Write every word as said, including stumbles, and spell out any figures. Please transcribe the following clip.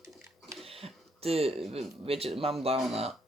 Ty, wiecie, mam downa.